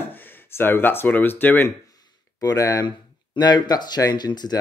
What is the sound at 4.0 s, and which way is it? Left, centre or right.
Speech, left.